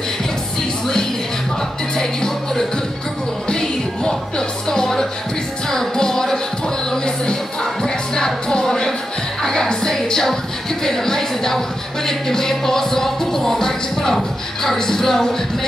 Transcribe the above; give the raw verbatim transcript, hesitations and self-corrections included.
M C's leading, about to take you up with a good grip on beat. Marked up, scarred up, prison turn barred up. Four elements of hip hop, rap's not a part of. I gotta say it, yo, you been amazing though. But if your man falls off, who gon' write your flow? Kurtis Blow.